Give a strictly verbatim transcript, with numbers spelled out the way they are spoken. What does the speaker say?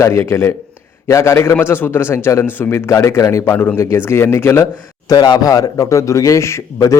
कार्य केले. या कार्यक्रमाचं सूत्रसंचालन सुमित गाडेकर आणि पांडुरंग गेजगे यांनी केलं, तर आभार डॉक्टर दुर्गेश बदे.